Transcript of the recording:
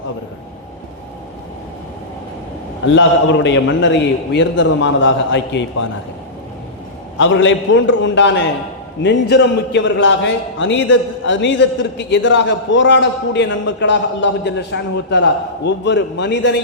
அவர்கள். அல்லாஹ் அவருடைய மன்னரையை உயர்ந்தரமானதாக ஆக்கி வைப்பானாக. அவர்களை போன்று உண்டான நெஞ்சுரம் முக்கியவர்களாக, அநீதத்திற்கு எதிராக போராடக்கூடிய நன்மக்களாக அல்லாஹு ஜல்ல ஷானஹு தஆலா ஒவ்வொரு மனிதனையும்.